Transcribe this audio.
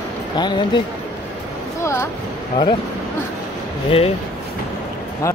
कहाँ जान्थे? गोवा। हो र? ए।